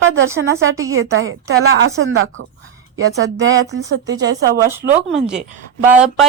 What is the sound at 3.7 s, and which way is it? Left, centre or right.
Speech, right.